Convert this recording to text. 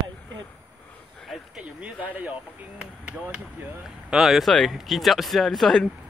I scared you miss, then your fucking jaw hit here. Ah, that's why. Kicap sia this one.